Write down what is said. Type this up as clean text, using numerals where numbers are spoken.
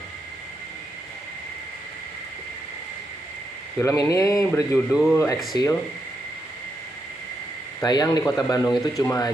Film ini berjudul Eksil. Tayang di kota Bandung itu cuma